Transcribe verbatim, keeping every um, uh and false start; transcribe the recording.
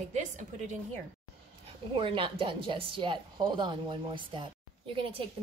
Take this and put it in here. We're not done just yet. Hold on one more step. You're gonna take the